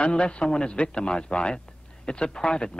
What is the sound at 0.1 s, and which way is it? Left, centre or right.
A man's voice, left.